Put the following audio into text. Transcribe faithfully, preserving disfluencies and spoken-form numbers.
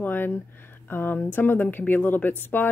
One. Um, some of them can be a little bit spotty.